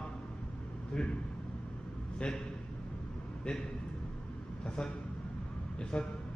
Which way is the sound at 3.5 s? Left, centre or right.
Left.